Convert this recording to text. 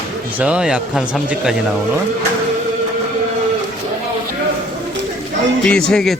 그래서 약한 삼지까지 나오는 띠 3개.